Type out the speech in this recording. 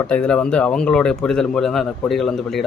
இதில் வந்து அவங்களுடைய புரிதல் மூலம் தான் அந்த கொடிகள் வந்து வெளியிட.